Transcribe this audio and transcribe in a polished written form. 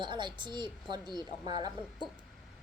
อะไรที่พอดีดออกมาแล้วมันปุ๊บ